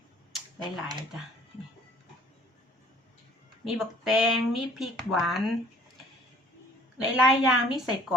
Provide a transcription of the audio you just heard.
หลายๆจ้ะ มีบักแตง มีพริกหวาน หลายๆอย่าง มีไส้กร